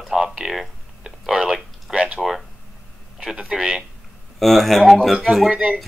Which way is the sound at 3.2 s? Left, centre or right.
Centre.